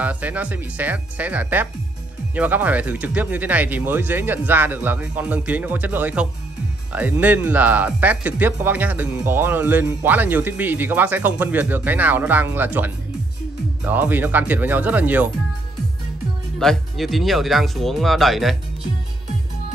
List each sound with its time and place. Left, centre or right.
0.0 s speech: centre
16.5 s speech: centre